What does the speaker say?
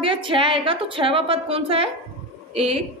दिया 6 आएगा, तो छठवां पद कौन सा है, 1।